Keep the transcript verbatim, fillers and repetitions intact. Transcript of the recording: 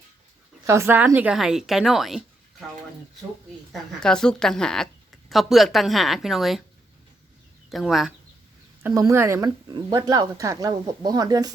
ข้าวสารนี่ก็ให้ไก่น้อย เขาอันซุกอีกต่างหาก ข้าวสุกต่างหากข้าวเปลือกต่างหากพี่น้องเอ้ย จังว่า คันบ่เมื่อเนี่ยมันเบิดเหล้าคักๆแล้วบ่บ่ฮอดเดือน